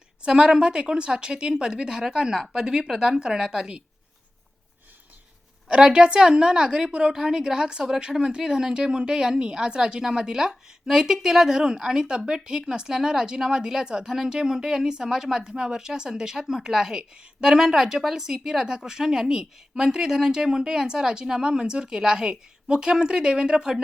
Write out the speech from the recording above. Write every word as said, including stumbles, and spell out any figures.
समारंभात एकूण सातशे तीन पदवीधारकांना पदवी प्रदान करण्यात आली. राज्याचे अन्न, नागरी पुरवठा आणि ग्राहक संरक्षण मंत्री धनंजय मुंडे यांनी आज राजीनामा दिला. नैतिकतेला धरून आणि तब्येत ठीक नसल्यानं राजीनामा दिल्याचं धनंजय मुंडे यांनी समाजमाध्यमावरच्या संदेशात म्हटलं आहे. दरम्यान, राज्यपाल सी पी राधाकृष्णन यांनी मंत्री धनंजय मुंडे यांचा राजीनामा मंजूर केला आहे. मुख्यमंत्री देवेंद्र फडणवीस.